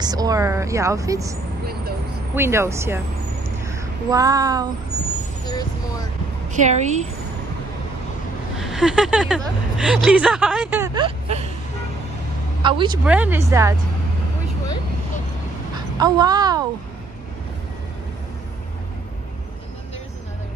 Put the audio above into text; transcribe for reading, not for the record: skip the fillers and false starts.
Or yeah, outfits? Windows. Windows, yeah. Wow. There's more. Carrie. Lisa. Lisa, hi. Which brand is that? Which one? Oh wow. And then there's another.